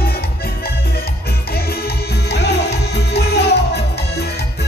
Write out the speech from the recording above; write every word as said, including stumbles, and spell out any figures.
¡Ahí vamos! ¡Fuego!